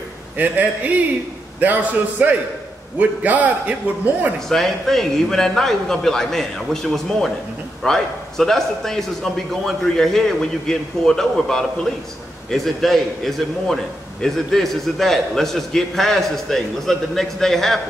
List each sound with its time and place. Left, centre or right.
0.4 s a man's voice: right
4.5 s a man's voice: centre